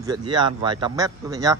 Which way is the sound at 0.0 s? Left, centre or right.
Centre.